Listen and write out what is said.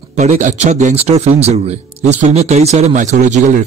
पर एक अच्छा गैंगस्टर फिल्म जरूर है। इस फिल्म में कई सारे माइथोलॉजिकल।